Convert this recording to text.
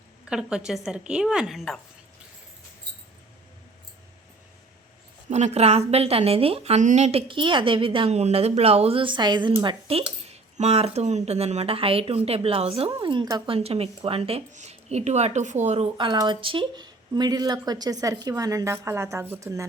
ఇక్కడికి వచ్చేసరికి 1.5. మన క్రాస్ బెల్ట్ అనేది అన్నిటికీ అదే విధంగా ఉండదు, బ్లౌజు సైజుని బట్టి మారుతూ ఉంటుందన్నమాట. హైట్ ఉంటే బ్లౌజు ఇంకా కొంచెం ఎక్కువ, అంటే ఇటు అటు 4 అలా వచ్చి మిడిల్లోకి వచ్చేసరికి 1.5 అలా తగ్గుతుంది.